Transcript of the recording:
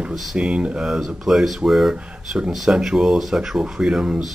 It was seen as a place where certain sensual, sexual freedoms